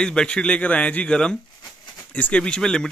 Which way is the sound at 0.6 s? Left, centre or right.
Left.